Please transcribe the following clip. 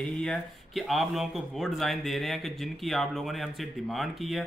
यही है कि आप लोगों को वो डिज़ाइन दे रहे हैं कि जिनकी आप लोगों ने हमसे डिमांड की है।